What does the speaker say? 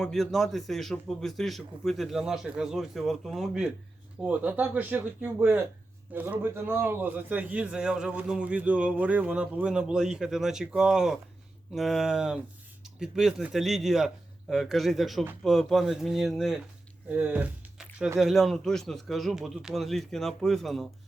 Об'єднатися і щоб побистріше купити для наших азовців автомобіль. От. А також ще хотів би зробити наголос, за ця гільза, я вже в одному відео говорив, вона повинна була їхати на Чикаго. Підписниця Лідія, кажіть, якщо пам'ять мені не. Зараз я гляну, точно скажу, бо тут по-англійськи написано.